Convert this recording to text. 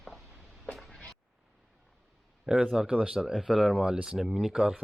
Evet arkadaşlar, Efeler Mahallesi'ne mini Carrefour.